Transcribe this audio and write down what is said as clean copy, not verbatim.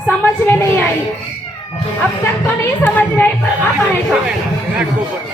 समझ में नहीं आई अब तक तो नहीं समझ में आई, पर अब आएगा।